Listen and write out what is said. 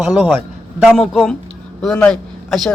ভালো হয়, দামও কম, বুঝলেন নাই? আইসা।